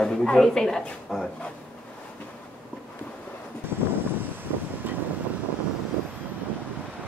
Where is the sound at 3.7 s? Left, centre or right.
Right.